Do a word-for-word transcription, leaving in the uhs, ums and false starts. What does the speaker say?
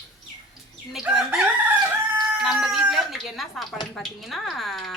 இன்னைக்கு வந்து நம்ம வீட்டில் இன்னைக்கு என்ன சாப்பாடுன்னு பார்த்தீங்கன்னா.